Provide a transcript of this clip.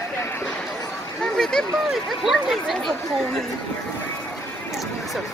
That probably is a pony. So.